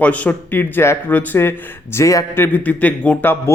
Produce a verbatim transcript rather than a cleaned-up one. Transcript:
পঁয়ষট্টির যে অ্যাক্ট রয়েছে, যে অ্যাক্টের ভিত্তিতে গোটা।